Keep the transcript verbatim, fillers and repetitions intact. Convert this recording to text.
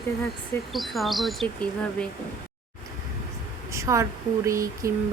থাকছে খুব সহজে কীভাবে সরপুরি কিংবা।